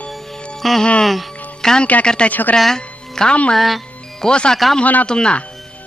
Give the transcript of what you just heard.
काम क्या करता है छोकरा? काम कोसा काम होना तुमना।